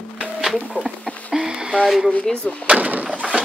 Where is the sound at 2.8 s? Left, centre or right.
Right.